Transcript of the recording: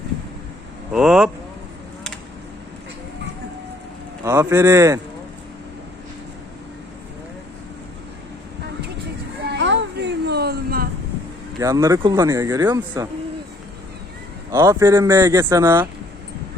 Hop. Aferin. Aferin oğluma. Yanları kullanıyor, görüyor musun? Aferin be Ege sana.